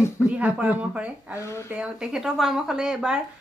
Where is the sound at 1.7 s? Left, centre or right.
Centre.